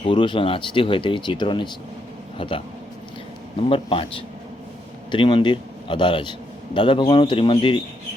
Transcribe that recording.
પુરુષો નાચતી હોય તેવી ચિત્રોને હતા. નંબર 5, ત્રિમંદિર, અડાલજ. દાદા ભગવાનનું ત્રિમંદિર.